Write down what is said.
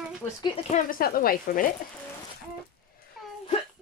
We'll scoot the canvas out the way for a minute.